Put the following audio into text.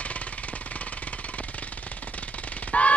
(no speech)